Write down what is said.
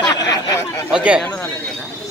Okay.